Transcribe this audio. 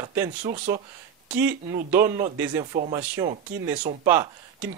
Certaines sources qui nous donnent des informations qui ne sont pas, qui ne